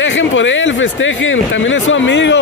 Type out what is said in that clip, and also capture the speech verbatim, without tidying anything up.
Festejen por él, festejen, también es su amigo.